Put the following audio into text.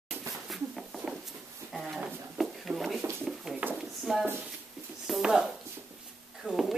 And quick, quick, slow, slow. Quick.